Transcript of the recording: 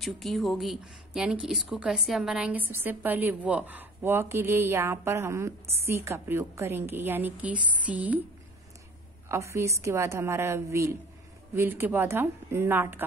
चुकी होगी। यानी कि इसको कैसे हम बनाएंगे, सबसे पहले वह के लिए यहाँ पर हम सी का प्रयोग करेंगे, यानी कि सी, और फिर इसके बाद हमारा will, will के बाद हम नॉट का।